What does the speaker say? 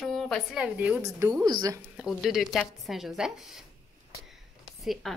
Bonjour, voici la vidéo du 12 au 224 Saint-Joseph. C'est un